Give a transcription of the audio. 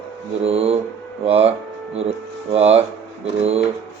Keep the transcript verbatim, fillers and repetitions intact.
Waheguru Waheguru Waheguru.